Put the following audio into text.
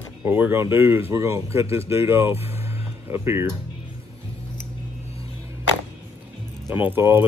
What we're gonna do is we're gonna cut this dude off up here. I'm gonna throw all